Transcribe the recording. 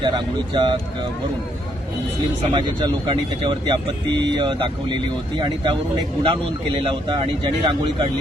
त्या रांगोळीच्या वरून मुस्लिम समाजाच्या लोकांनी त्याच्यावरती आपत्ती दाखवलेली होती आणि त्यावरून एक गुन्हा नोंद केलेला होता आणि ज्यांनी रांगोळी काढली.